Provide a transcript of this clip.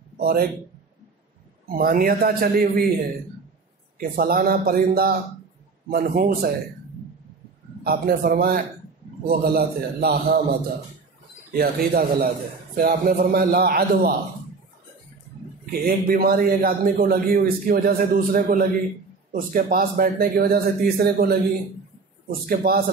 और एक मान्यता चली हुई है कि फ़लाना परिंदा मनहूस है, आपने फरमाया वो गलत है, ला हामता, ये अकीदा गलत है। फिर आपने फरमाया ला अदवा, कि एक बीमारी एक आदमी को लगी इसकी वजह से दूसरे को लगी, उसके पास बैठने की वजह से तीसरे को लगी, उसके पास।